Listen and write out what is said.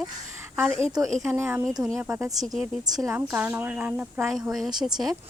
আর এই তো এখানে আমি ধনিয়া পাতা ছিটিয়ে দিচ্ছিলাম, কারণ আমার রান্না প্রায় হয়ে এসেছে।